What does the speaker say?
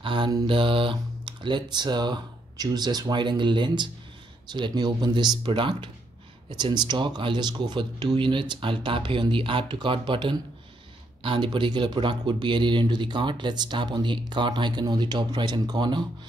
And let's choose this wide angle lens. So let me open this product. It's in stock. I'll just go for 2 units. I'll tap here on the add to cart button, and the particular product would be added into the cart. Let's tap on the cart icon on the top right hand corner.